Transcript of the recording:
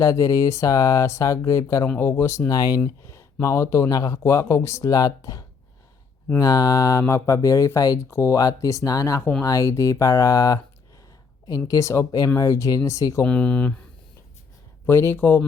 Diri sa Zagreb karong August 9, mao to nakakuha kog slot nga magpa-verified ko, at least naa na akong ID para in case of emergency kung pwede ko.